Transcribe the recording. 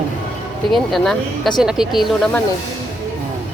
Tingin ka na. Kasi nakikilo naman eh.